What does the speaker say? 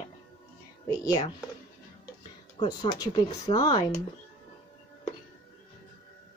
But yeah, got such a big slime.